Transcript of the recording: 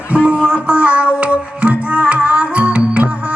มัวเป่าคาถามหา